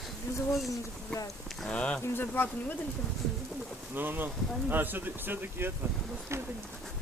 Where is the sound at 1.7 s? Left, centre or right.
Centre.